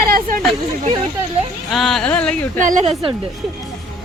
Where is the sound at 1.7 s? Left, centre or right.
Centre.